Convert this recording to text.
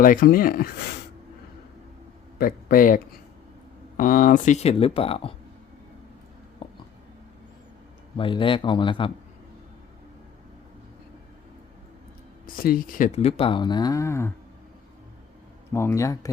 อะไรครับเนี่ย แปลกๆ secret หรือเปล่า ใบแรกออกมาแล้วครับ secret หรือเปล่านะ มองยากแท้